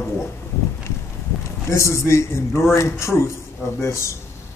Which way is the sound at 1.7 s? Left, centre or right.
Left.